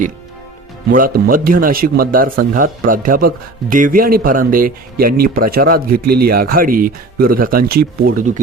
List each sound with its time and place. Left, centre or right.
0.9 s speech: right